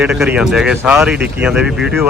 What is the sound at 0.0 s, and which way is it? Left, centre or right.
Speech, centre.